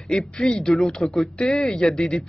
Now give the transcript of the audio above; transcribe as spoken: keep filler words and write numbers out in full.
Et puis, de l'autre côté, il y a des députés.